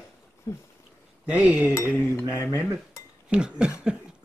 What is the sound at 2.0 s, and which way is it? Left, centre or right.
Cutlery, left.